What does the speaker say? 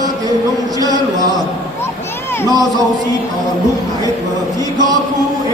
Ces zoo siab luaj no zaum xib tos ntub tais tuaj txiv khob kub.